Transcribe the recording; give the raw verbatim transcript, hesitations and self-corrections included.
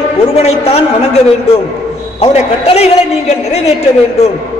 ஒருவனைத்தான் வணங்க வேண்டும், அவருடைய கட்டளைகளை நீங்கள் நிறைவேற்ற வேண்டும்.